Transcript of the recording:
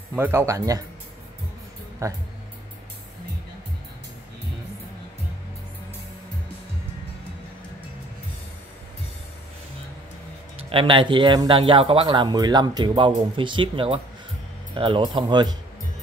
Mới cáu cạnh nha. Đây. Em này thì em đang giao các bác là 15 triệu bao gồm phí ship nha các bác. Là lỗ thông hơi.